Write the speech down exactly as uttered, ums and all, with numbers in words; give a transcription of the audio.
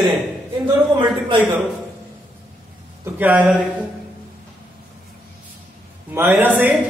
रहे हैं, इन दोनों को मल्टीप्लाई करो तो क्या आएगा देखो, माइनस ए।